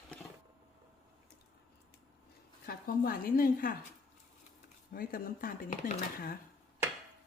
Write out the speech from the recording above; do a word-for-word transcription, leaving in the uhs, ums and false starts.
ขาดความหวานนิดนึงค่ะ ไว้เติมน้ำตาลไปนิดนึงนะคะ